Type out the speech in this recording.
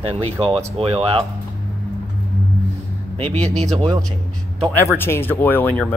And leak all its oil out. Maybe it needs an oil change. Don't ever change the oil in your